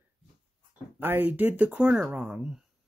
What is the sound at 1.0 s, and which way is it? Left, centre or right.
Speech, right.